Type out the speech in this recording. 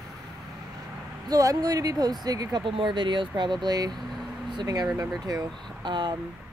So I'm going to be posting a couple more videos probably, assuming I remember to.